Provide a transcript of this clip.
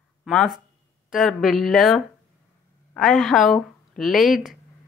Master builder, I have laid.